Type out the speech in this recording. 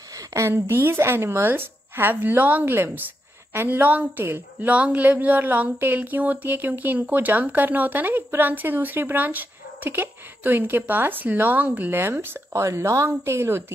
And these animals have long limbs and long tail. Long limbs और long tail क्यों होती है? क्योंकि इनको जंप करना होता है ना एक ब्रांच से दूसरी ब्रांच, ठीक है, तो इनके पास लॉन्ग लिम्स और लॉन्ग टेल होती।